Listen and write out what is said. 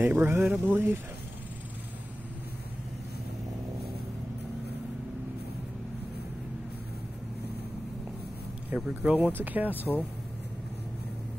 Neighborhood, I believe. Every girl wants a castle.